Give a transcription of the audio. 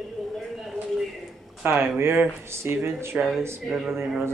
Hi, we are Steven, Travis, Beverly, and Rosa.